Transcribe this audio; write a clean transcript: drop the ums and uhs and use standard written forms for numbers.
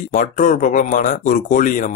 மற்றொரு பிரபலமான ஒரு கோழி இனம்.